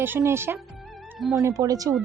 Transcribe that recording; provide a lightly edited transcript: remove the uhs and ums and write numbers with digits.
স্টেশনে এসে মনে পড়েছে।